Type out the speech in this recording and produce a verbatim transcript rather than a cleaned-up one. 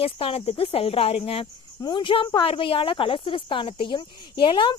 ஸ்தானத்துக்கு செல்றாருங்க. மூன்றாம் பார்வையால கலசரஸ்தானத்தையும் ஏழாம்.